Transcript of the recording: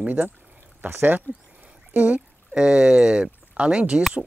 Úmida, tá certo? E, além disso,